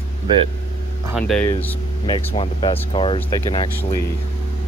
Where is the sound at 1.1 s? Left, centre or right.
Centre.